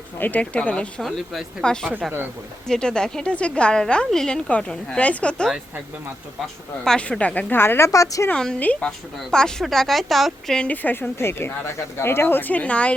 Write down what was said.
এটা একটা collection, only price থাকবে 500 টাকা করে। যেটা দেখেন, এটা হচ্ছে গারারা linen cotton. Price কত? প্রাইস থাকবে মাত্র 500 টাকা। 500 টাকা। ঘাড়ারা পাচ্ছেন অনলি 500 টাকা। 500 টাকায়, তাও ট্রেন্ডি ফ্যাশন থেকে। নায়রা কাট। এটা হচ্ছে।